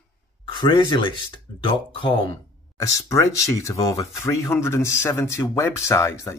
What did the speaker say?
Crazylist.com, a spreadsheet of over 370 websites that